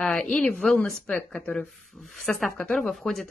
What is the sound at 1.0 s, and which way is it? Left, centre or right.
Speech, left.